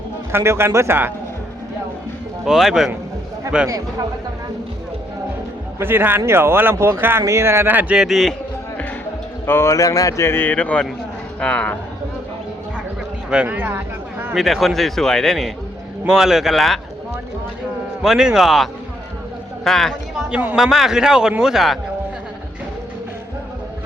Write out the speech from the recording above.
ทางเดียวกันเบิดสา โอ้ย เบิ่ง เบิ่ง มันสิทันอยู่ว่าลำโพงข้างนี้นะคะ หน้าเจดีย์ โอ้ เรื่องหน้าเจดีย์ทุกคน เบิ่ง มีแต่คนสวยๆ ได้นี่ ม.เลยกันละ ม.1 เหรอ ฮะ มาม่าคือเท่าคนมูสอ่ะ